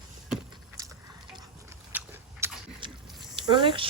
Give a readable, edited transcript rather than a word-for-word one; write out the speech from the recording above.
অনেক।